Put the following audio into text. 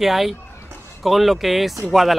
Que hay con lo que es Guadalajara.